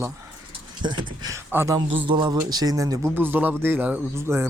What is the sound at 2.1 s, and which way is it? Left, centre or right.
Speech, centre.